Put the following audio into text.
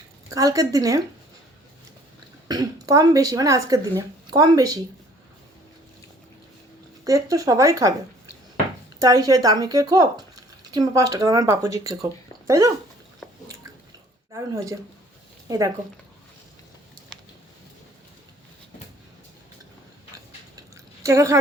কালকের দিনে কম বেশি, মানে আজকের দিনে কম বেশি কেক তো সবাই খাবে, তাই সে দামি কেক হোক কিংবা 5 টাকা দামের বাপুজি কেক হোক, তাই তো? দারুণ হয়েছে। এই দেখো, কে।